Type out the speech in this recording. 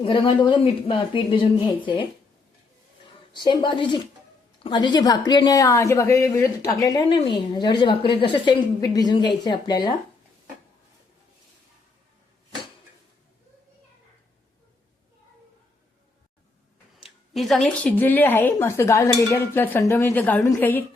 गरम गरम मीठ पीठ भिजवून घ्यायचं आहे. सेम बाजरीची भाकरी आणि जे भाकरी व्हिडिओ टाकलेलं आहे ना मी, ज्वारीची भाकरी, तसं सेम पीठ भिजवून घ्यायचं आहे आपल्याला. ही चांगली शिजलेली आहे, मस्त गाळ झालेली आहे. तिला थंड म्हणजे ते गाळून घ्यायची.